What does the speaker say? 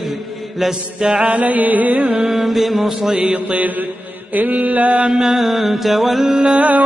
لست عليهم بمسيطر إلا من تولى.